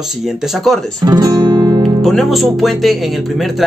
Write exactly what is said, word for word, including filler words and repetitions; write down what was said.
Los siguientes acordes. Ponemos un puente en el primer traste.